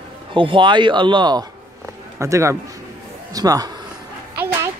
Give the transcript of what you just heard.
Hawaii Aloha. I think I smell. I like.